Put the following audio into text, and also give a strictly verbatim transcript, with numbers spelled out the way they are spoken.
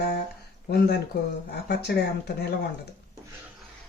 ఉందనుకో ఆ పచ్చడి అంత నిలవ ఉండదు.